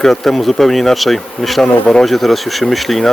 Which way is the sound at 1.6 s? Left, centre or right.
Centre.